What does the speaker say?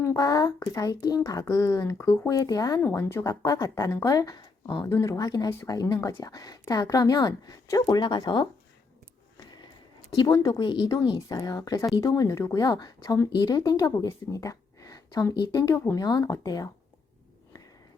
과 그 사이 낀 각은 그 호에 대한 원주각과 같다는 걸 눈으로 확인할 수가 있는 거죠. 자, 그러면 쭉 올라가서 기본 도구에 이동이 있어요. 그래서 이동을 누르고요. 점 2를 당겨 보겠습니다. 점 2 당겨 보면 어때요?